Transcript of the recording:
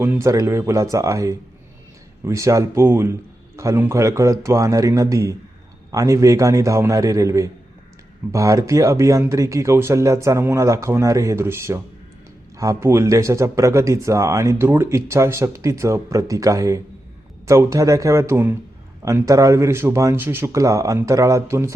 उंच रेल्वे पुलाचा आहे. विशाल पूल, खालून खळखळत वाहणारी नदी आणि वेगाने धावणारी रेल्वे. भारतीय अभियांत्रिकी कौशल्याचा नमुना दाखवणारे हे दृश्य. हा पूल देशाच्या प्रगतीचा आणि दृढ इच्छाशक्तीचं प्रतीक आहे. चौथ्या देखाव्यातून अंतराळवीर शुभांशु शुक्ला अंतराळातून.